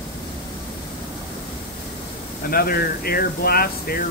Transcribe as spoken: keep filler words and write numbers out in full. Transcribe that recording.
Another air blast, air